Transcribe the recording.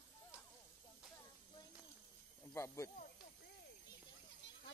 Nampak bird.